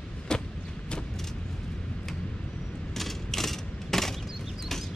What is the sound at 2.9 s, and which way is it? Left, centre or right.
Mechanisms, centre.